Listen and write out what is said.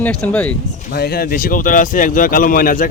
Next ভাই। ভাই এখানে দেশি কবুতর আছে, এক জোড়া কালো ময়না।